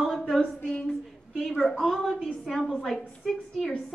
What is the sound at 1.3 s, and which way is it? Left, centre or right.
A woman's voice, centre.